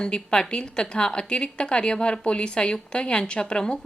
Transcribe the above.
संदीप पाटील तथा अतिरिक्त कार्यभार पोलीस आयुक्त यांच्या प्रमुख.